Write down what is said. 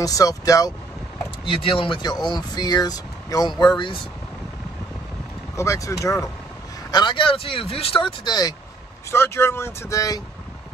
Self-doubt, you're dealing with your own fears, your own worries. Go back to the journal. And I guarantee you, if you start today, start journaling today,